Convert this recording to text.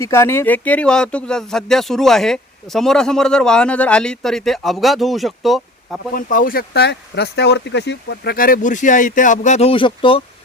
ठिकाणी एकेरी वाहतूक सध्या सुरू आहे. समोरासमोर जर वाहनं जर आली तर इथे अपघात होऊ शकतो. आपण पाहू शकताय रस्त्यावरती कशी प्रकारे बुरशी आहे, इथे अपघात होऊ शकतो.